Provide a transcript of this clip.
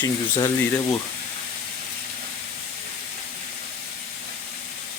İşin güzelliği de bu.